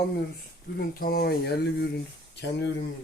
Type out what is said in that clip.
Almıyoruz. Ürün tamamen yerli bir ürün. Kendi ürünümüz.